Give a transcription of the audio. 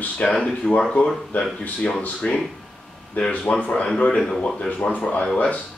Scan the QR code that you see on the screen. There's one for Android and there's one for iOS.